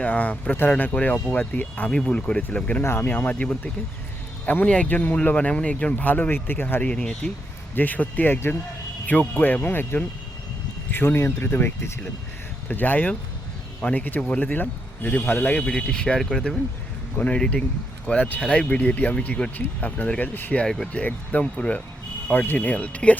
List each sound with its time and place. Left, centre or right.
0.0 s speech: left
1.9 s speech: centre
2.8 s speech: left
3.1 s speech: left
6.8 s speech: centre
7.8 s speech: left
9.4 s speech: left
12.6 s speech: left
15.6 s speech: centre; by 20.6 s left
20.7 s speech: centre
20.9 s speech: left